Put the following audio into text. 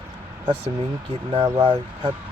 Bhasmiṃ kinnā vā.